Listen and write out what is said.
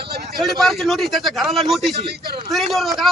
तडीपारची notice, त्याच्या घराला notice आहे. तरी जो गाव.